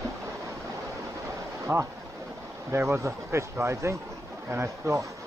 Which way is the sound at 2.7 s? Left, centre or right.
Right.